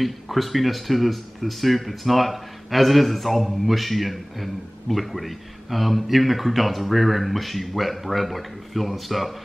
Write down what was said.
Crispiness to the soup. It's not, as it is, it's all mushy and liquidy. Even the croutons are very, very mushy, wet bread like feeling stuff.